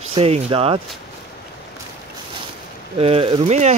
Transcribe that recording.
Saying that Romania.